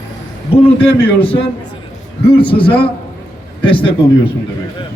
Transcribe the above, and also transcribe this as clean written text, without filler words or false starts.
Bunu demiyorsan hırsıza destek oluyorsun demektir.